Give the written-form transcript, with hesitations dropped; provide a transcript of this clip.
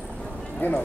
Genau.